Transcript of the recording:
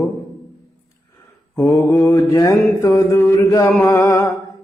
ওগো জ্যান্ত দুর্গা মা।